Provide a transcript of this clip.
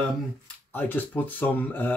I just put some